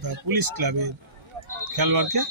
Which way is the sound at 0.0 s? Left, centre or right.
Right.